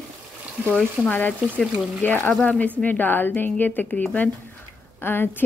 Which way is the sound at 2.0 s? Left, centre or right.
Left.